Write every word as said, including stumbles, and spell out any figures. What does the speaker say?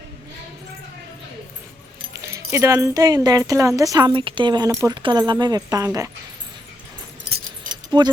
இது வந்து இந்த இடத்துல வந்து சாமிக்கு தேவையான பொருட்கள் எல்லாமே வைப்பாங்க. பூஜை.